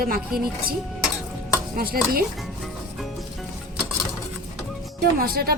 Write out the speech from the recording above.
মাখিয়ে নিচ্ছি মশলা দিয়ে। তো মশলাটা।